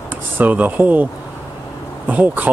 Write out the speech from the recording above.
So the whole